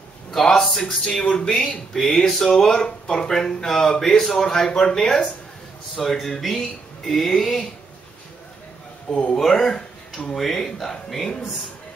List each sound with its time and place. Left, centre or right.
0.3 s a man's voice: centre
0.8 s speech: centre
9.1 s speech: left
9.4 s speech: centre